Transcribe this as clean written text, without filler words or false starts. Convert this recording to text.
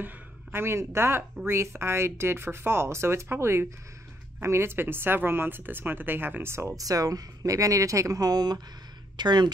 I mean, that wreath I did for fall, so it's probably, I mean, it's been several months at this point that they haven't sold. So maybe I need to take them home, turn them.